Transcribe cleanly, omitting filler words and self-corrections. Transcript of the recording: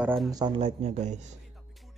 Sunlightnya guys.